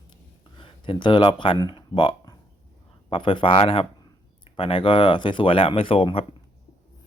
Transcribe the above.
เซ็นเซอร์รอบคันเบาะ ปรับไฟฟ้านะครับ ภายในก็สวยๆแล้วไม่โทรมครับ